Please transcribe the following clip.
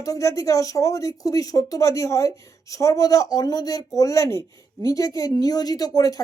জাতক জাতিকারা স্বভাবতই খুবই সত্যবাদী হয়, সর্বদা অন্যদের কল্যাণে নিজেকে নিয়োজিত করে থাকে।